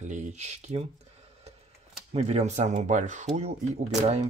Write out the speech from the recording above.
Наклеечки. Мы берем самую большую и убираем.